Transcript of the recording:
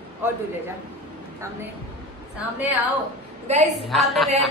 और दूर ले जा, सामने सामने आओ। गाइस आपने।